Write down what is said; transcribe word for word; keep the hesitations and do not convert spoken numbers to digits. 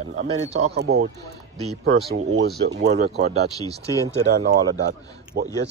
And many talk about the person who holds the world record, that she's tainted and all of that, but yet.